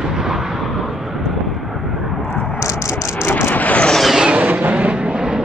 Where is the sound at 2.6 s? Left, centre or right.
Left.